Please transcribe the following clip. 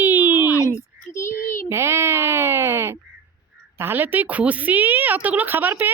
Ice cream. হ্যাঁ, তাহলে তুই খুশি অতগুলো খাবার পেয়ে?